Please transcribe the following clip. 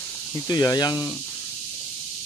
Itu ya yang.